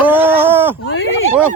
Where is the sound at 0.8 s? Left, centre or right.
Left.